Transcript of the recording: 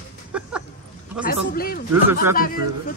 Kein Problem. Wir sind fertig.